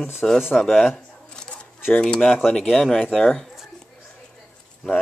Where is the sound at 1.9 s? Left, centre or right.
Centre.